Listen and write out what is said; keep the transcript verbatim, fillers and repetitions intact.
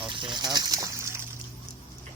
โอเคครับ